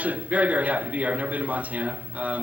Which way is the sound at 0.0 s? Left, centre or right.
Right.